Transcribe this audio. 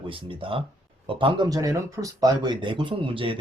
있습니다. 방금 전에는 플스5의 내구성 문제에